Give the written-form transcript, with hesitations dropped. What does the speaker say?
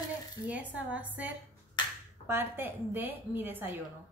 Y esa va a ser parte de mi desayuno.